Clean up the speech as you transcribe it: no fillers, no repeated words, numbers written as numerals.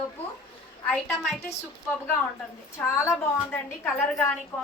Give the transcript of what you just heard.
లోపు ఐటమ్ అయితే సూపర్గా ఉంటుంది, చాలా బాగుందండి. కలర్ కానీ.